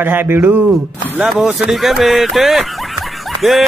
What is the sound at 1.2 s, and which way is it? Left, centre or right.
Speech, centre.